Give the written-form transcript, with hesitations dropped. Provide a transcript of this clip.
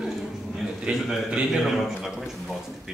Нет, тренером. Закончим 20.